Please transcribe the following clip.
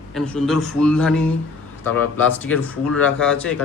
এখানে সুন্দর ফুলদানি, তারপর প্লাস্টিকের ফুল রাখা আছে। এখানে।